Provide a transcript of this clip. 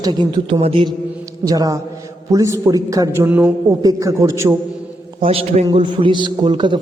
কিন্তু তোমাদের যারা পুলিশ পরীক্ষার জন্য অপেক্ষা করছো, West Bengal police, Kolkata.